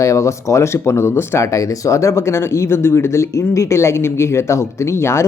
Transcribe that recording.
ಯಾವಾಗ ಸ್ಕಾಲರ್ಶಿಪ್ ಅನ್ನೋದೊಂದು ಸ್ಟಾರ್ಟ್ ಆಗಿದೆ. ಸೊ ಅದರ ಬಗ್ಗೆ ನಾನು ಈ ಒಂದು ವಿಡಿಯೋದಲ್ಲಿ ಇನ್ ಡೀಟೇಲ್ ಆಗಿ ನಿಮಗೆ ಹೇಳ್ತಾ ಹೋಗ್ತೀನಿ. ಯಾರು.